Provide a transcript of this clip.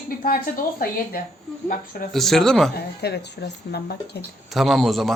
Bir parça da olsa yedi. Bak şurasından. Isırdı mı? Evet, şurasından bak yedi. Tamam o zaman.